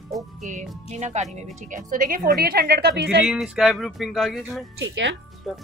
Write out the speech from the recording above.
Okay, मीनाकारी में भी ठीक है। सो देखिए 4800 का पीस है। Green sky blue pink आ गया इसमें। ठीक है।